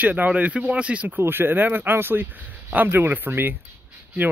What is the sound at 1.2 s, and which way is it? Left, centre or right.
Speech, right.